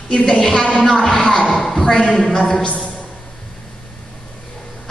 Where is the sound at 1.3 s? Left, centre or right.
Left.